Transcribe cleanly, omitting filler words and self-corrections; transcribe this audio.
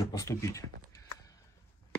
Поступить.